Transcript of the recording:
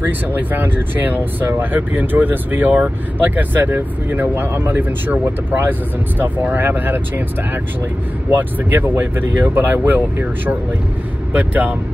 Recently found your channel, so I hope you enjoy this VR. Like I said, if you know, I'm not even sure what the prizes and stuff are. I haven't had a chance to actually watch the giveaway video, but I will here shortly. But